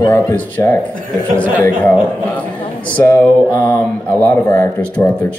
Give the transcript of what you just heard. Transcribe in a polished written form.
Tore up his check, which was a big help. So a lot of our actors tore up their